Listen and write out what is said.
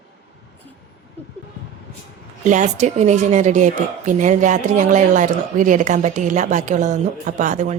Last വിനീഷിനെ റെഡിയായിപ്പോയി. പിന്നെ രാത്രി ഞങ്ങളെ ഉള്ളായിരുന്നു, വീഡിയോ എടുക്കാൻ പറ്റിയില്ല ബാക്കിയുള്ളതൊന്നും. അപ്പോൾ അതുകൊണ്ട്.